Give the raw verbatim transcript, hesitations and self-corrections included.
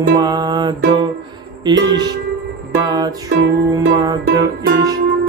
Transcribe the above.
د عشق، بعد شومه د عشق.